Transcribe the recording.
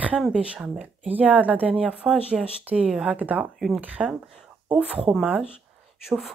Crème béchamel. هي la dernière fois j'ai acheté هكذا une crème au fromage. شوفوا.